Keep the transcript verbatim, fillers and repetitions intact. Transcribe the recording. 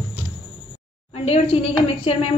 अंडे और चीनी के मिक्सचर में हम